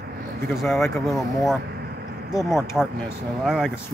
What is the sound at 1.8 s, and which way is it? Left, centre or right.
Vehicle, right.